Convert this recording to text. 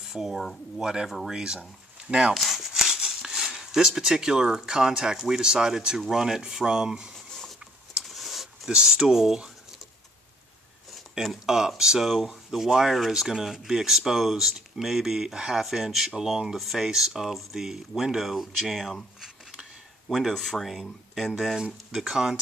For whatever reason. Now, this particular contact, we decided to run it from the stool and up. So the wire is going to be exposed maybe a half inch along the face of the window jamb, window frame, and then the